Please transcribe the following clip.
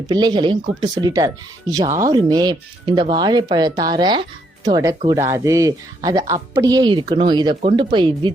பிள்ளைகளையும் கூப்பிட்டு சொல்லிட்டார், யாருமே இந்த வாழைப்பழத்தாரை தொடக்கூடாது, அது அப்படியே இருக்கணும். இதை கொண்டு போய்